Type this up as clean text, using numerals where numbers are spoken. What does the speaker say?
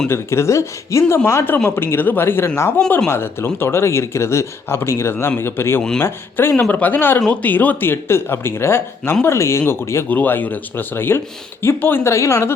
கொண்டிருக்கிறது. இந்த மாற்றம் அப்படிங்கிறது வருகிற நவம்பர் மாதத்திலும் தொடர இருக்கிறது அப்படிங்கிறது தான் மிகப்பெரிய உண்மை. ட்ரெயின் நம்பர் 16128 அப்படிங்கிற நம்பரில் இயங்கக்கூடிய குருவாயூர் எக்ஸ்பிரஸ் ரயில் இப்போ இந்த ரயிலானது.